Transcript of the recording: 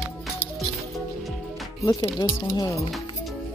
Look at this one here.